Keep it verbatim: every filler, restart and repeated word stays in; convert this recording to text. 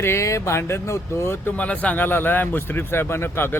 रे, भांडत नव्हतो. तुम्हाला सांगायला आलाय, मुश्रीफ साहेबांना कागद.